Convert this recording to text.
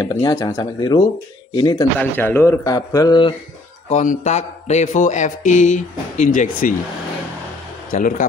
Jumpernya jangan sampai keliru. Ini tentang jalur kabel kontak Revo FI injeksi. Jalur